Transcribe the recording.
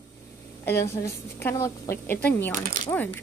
And then so just kind of looks like it's a neon orange.